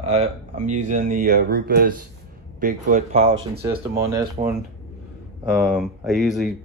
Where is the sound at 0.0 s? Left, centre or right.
Centre.